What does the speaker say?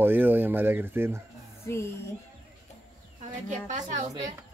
Jodido, doña María Cristina. Sí. A ver qué pasa a usted.